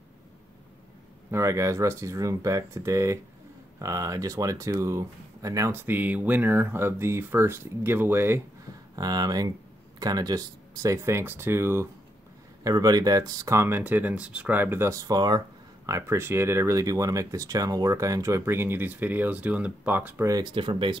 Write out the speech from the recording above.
Alright guys, Rusty's Room back today. I just wanted to announce the winner of the first giveaway and kind of just say thanks to everybody that's commented and subscribed thus far. I appreciate it. I really do want to make this channel work. I enjoy bringing you these videos, doing the box breaks, different base.